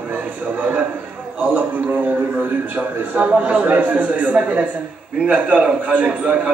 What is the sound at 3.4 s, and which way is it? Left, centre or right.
A man's voice, right.